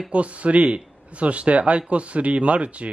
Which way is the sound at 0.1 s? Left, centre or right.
Right.